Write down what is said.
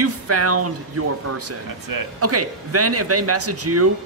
You found your person. That's it. Okay, then if they message you,